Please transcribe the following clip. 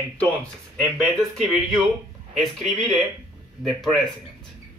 Entonces, en vez de escribir you, escribiré the president.